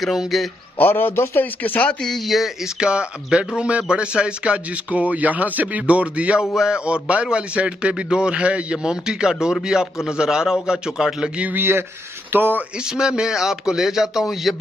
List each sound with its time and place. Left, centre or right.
0.0 s a man's voice: centre
0.7 s a man's voice: left
1.9 s speech: centre
2.1 s a man's voice: centre
2.6 s speech: centre
6.5 s a man's voice: centre
11.5 s speech: right
12.7 s a man's voice: centre